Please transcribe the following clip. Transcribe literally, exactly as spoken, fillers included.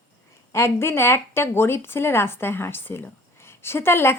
একদিন একটা গরিব ছেলে রাস্তায় হাঁটছিল। সে তার লেখা।